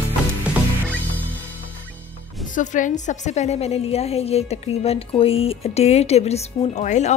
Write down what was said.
So friends, सबसे पहले मैंने लिया है ये तकरीबन कोई 1.5 table spoon oil.